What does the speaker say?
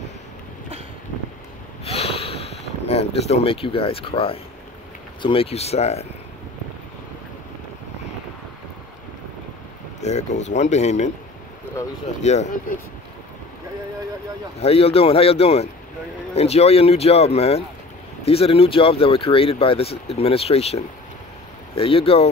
Man, this don't make you guys cry. It'll make you sad. There goes one Bahamian. Yeah. How y'all doing? How y'all doing? Enjoy your new job, man. These are the new jobs that were created by this administration. There you go.